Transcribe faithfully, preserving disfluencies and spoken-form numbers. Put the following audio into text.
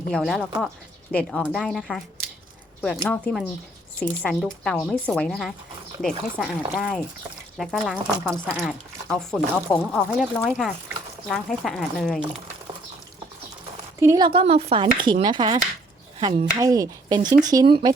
เหี่ยวแล้วเราก็เด็ดออกได้นะคะ เปลือกนอกที่มันสีสันดูเก่าไม่สวยนะคะ เด็ดให้สะอาดได้ แล้วก็ล้างทำความสะอาด เอาฝุ่นเอาผงออกให้เรียบร้อยค่ะ ล้างให้สะอาดเลย ทีนี้เราก็มาฝานขิงนะคะ หั่นให้เป็นชิ้นๆไม่